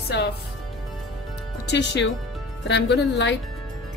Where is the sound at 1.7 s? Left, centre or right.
Left.